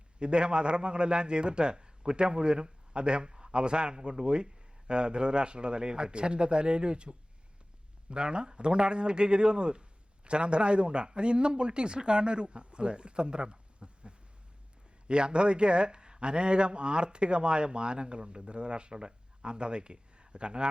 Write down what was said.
ഇദ്ദേഹം അധർമ്മങ്ങളെല്ലാം ചെയ്തിട്ട് കുറ്റം മുഴുവനും അദ്ദേഹം അവസാനം കൊണ്ടുപോയി ധൃതരാഷ്ട്രരുടെ തലയിൽ കെട്ടി. അച്ഛന്റെ തലയിൽ വെച്ചു. ഇതാണ്. അതുകൊണ്ടാണ് ഞങ്ങൾക്ക് ഈ ഗതി വന്നത്, അച്ഛൻ അന്ധനായതുകൊണ്ടാണ്. അത് ഇന്നും പൊളിറ്റിക്സിൽ കാണുന്നൊരു തന്ത്രമാണ്. ഈ അന്ധതയ്ക്ക് അനേകം ആർത്ഥികമായ മാനങ്ങളുണ്ട്. ധൃതരാഷ്ട്രരുടെ അന്ധതയ്ക്ക് കണ്ണ്.